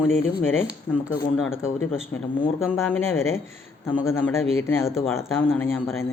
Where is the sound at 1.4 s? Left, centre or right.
Centre.